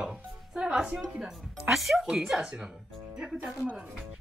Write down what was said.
それは足置きだね。足置き？こっち足なの？いや、こっち頭だね。